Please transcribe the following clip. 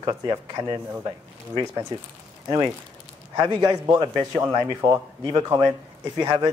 Because they have Canon and like really expensive. Anyway, have you guys bought a bedsheet online before? Leave a comment. If you haven't.